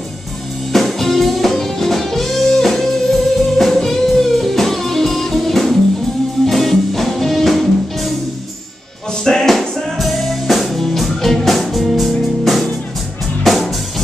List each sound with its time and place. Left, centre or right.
0.7 s music: centre
9.2 s music: centre